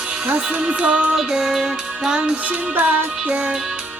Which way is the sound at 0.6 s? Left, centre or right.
Right.